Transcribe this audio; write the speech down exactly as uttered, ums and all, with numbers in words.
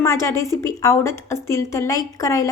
माझ्या रेसिपी आवडत असतील तर लाईक करायला.